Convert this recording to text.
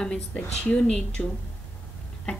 That you need to.